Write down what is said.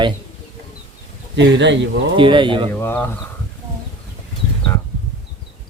จื่อได้อยู่บ่ จื่อได้อยู่บ่ อยู่บ่ อ้าว